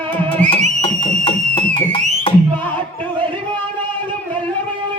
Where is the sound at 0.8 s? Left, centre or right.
Left.